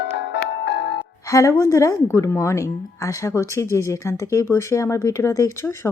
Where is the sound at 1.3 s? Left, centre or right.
Left.